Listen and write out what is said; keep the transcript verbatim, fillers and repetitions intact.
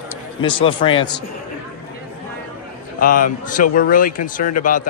Miss LaFrance. Um, so we're really concerned about the